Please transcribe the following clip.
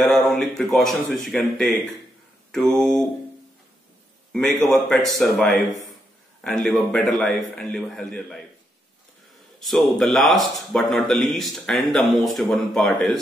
There are only precautions which you can take to make our pets survive and live a better life and live a healthier life. So the last but not the least and the most important part is